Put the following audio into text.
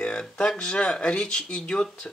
Также речь идет